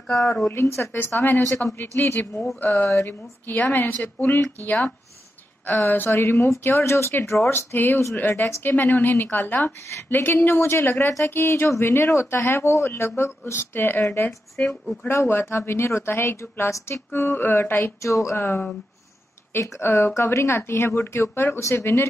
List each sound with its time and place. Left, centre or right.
0.5 s a woman's voice: left
18.0 s a woman's voice: left